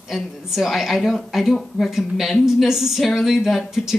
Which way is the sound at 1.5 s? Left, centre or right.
Centre.